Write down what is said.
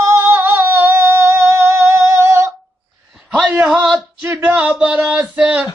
هيهات چی بیا به راسې.